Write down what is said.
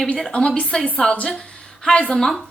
Ama bir sayısalcı her zaman.